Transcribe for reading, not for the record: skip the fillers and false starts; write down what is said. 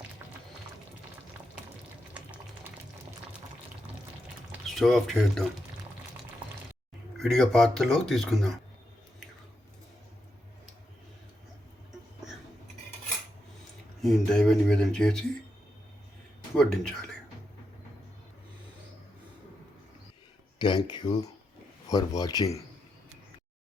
Stove off చేద్దాం. విడిగా పాత్రలో తీసుకుందాం. దైవ నివేదన చేసి వడ్డించాలి. Thank you for watching.